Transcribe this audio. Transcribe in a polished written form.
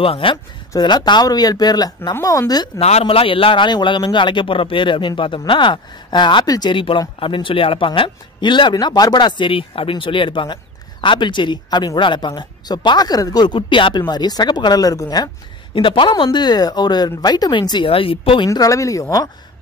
சொல்லுவாங்க. ஸோ இதெல்லாம் தாவரவியல் பேரில் நம்ம வந்து நார்மலாக எல்லாராலையும் உலகமெங்கும் அழைக்கப்படுற பேர் அப்படின்னு பார்த்தோம்னா ஆப்பிள் செரி பழம் அப்படின்னு சொல்லி அழைப்பாங்க. இல்லை அப்படின்னா பார்படாஸ் செரி அப்படின்னு சொல்லி அழைப்பாங்க. ஆப்பிள் செரி அப்படின்னு கூட அழைப்பாங்க. ஸோ பார்க்கறதுக்கு ஒரு குட்டி ஆப்பிள் மாதிரி சிகப்பு கலரில் இருக்குங்க. இந்த பழம் வந்து ஒரு வைட்டமின் சி, அதாவது இப்போ இன்றளவிலையும்